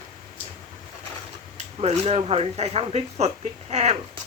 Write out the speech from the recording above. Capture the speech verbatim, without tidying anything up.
เหมือนเดิมค่ะใช้ทั้งพริกสดพริกแห้ง